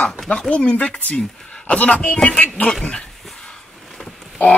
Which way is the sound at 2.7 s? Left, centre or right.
Centre.